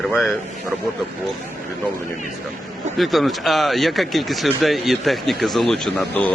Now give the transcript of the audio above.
Триває робота по відновленню міста. Віктор Іванович, а яка кількість людей і техніки залучена до